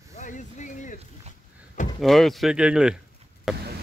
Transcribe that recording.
Why you speak English? No, speak English.